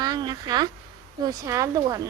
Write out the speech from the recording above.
ากนะคะ ดูช้าด่วน